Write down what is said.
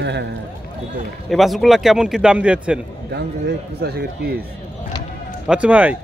এই বাছুরগুলা কেমন কি দাম দিয়েছেন? দাম 85 পিস। আচ্ছা ভাই।